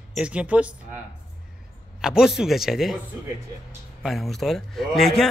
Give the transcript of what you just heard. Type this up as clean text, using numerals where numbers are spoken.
Erkin post? Ha. A, Bo'zsuvgacha-da. Bo'zsuvgacha. Mana o'rtoqlar. Lekin.